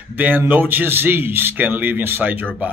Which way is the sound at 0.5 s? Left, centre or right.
Right.